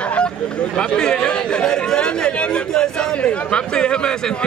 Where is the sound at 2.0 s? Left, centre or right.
Left.